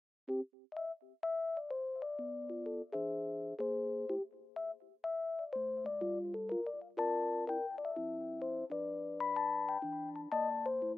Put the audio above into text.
(no speech)